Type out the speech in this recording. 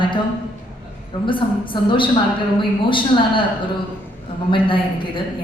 வணக்கம். ரொம்ப சந்தோஷமா இருக்கு. ரொம்ப இமோஷனலான ஒரு மொமெண்ட் தான் எனக்கு இது.